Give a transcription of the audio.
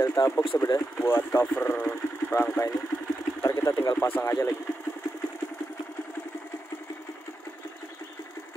Delta box sebenarnya buat cover rangka ini. Ntar kita tinggal pasang aja lagi.